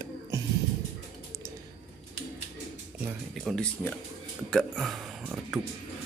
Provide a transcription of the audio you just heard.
Nah, ini kondisinya agak redup.